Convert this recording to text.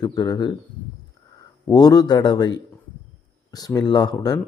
பிறகு ஒரு தடவை பிஸ்மில்லாஹுடன்.